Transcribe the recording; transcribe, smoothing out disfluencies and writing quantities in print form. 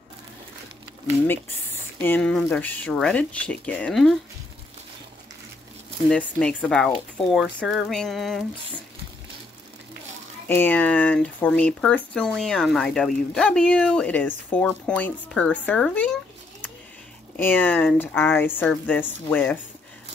Mix in the shredded chicken. And this makes about 4 servings. And for me personally, on my WW, it is 4 points per serving. And I serve this with